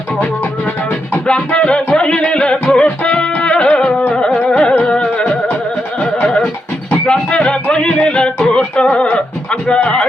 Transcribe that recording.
சங்கர கோயிலில கூட்டம், சங்கர கோயிலில கூட்டம், அங்க.